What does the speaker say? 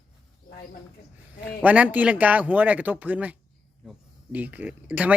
ลายมันก็ วันนั้นตีลังกาหัวได้กระทบพื้นไหม ดีคือทำไม